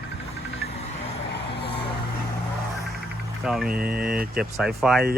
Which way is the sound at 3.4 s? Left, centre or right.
Centre.